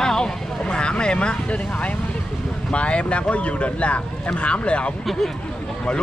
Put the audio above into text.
Ông hãm em á. Đưa điện thoại em. Mà em đang có dự định là em hãm lại ổng. Mà lúc.